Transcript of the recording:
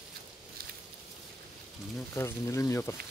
У него каждый миллиметр.